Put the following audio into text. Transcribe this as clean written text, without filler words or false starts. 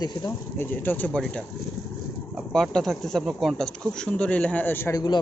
দেখে দাও, এই যে এটা হচ্ছে বডিটা, আর পাড়টা থাকতেছে আপনার কন্ট্রাস্ট। খুব সুন্দর এই শাড়িগুলো।